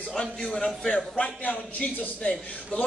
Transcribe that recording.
Undue and unfair. But right now, in Jesus' name, the Lord.